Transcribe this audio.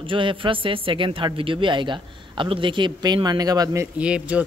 जो है फर्स्ट है, second third video भी आएगा। आप लोग देखिए पेंट मारने के बाद में ये जो।